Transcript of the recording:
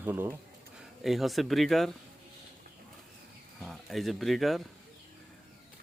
হলো এই হচ্ছে ব্রিডার। হ্যাঁ, এই যে ব্রিডার।